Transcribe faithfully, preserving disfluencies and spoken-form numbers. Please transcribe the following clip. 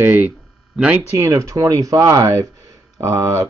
A nineteen of twenty-five, uh,